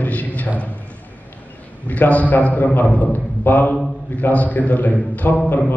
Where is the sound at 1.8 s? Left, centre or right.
Left.